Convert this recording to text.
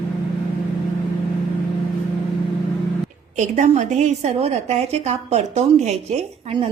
एकदा मध्ये सर्व रताळ्याचे काप परतवून घ्यायचे आणि.